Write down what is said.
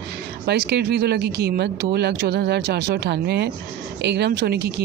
22 carat फी तोला की कीमत 2,14,498 है। 1 ग्राम सोने की।